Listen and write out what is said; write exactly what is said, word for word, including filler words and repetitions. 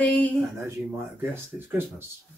And as you might have guessed, it's Christmas.